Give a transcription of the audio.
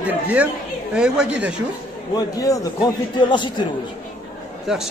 Ldi. Wagi d acu? Wagi d confiture la citrouille.